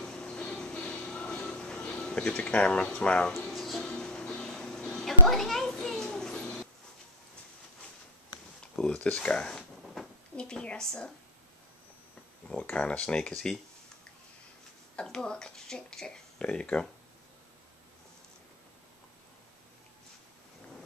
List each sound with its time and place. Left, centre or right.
0.0 s music: centre
3.5 s music: centre
8.7 s speech: centre
12.6 s speech: centre
15.0 s speech: centre